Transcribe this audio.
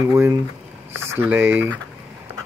Penguin Sleigh.